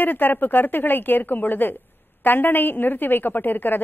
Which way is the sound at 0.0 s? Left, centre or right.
Left.